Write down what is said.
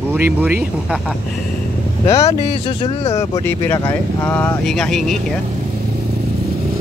Buri-buri. Dan disusul bodi pirakae ingah-ingih ya.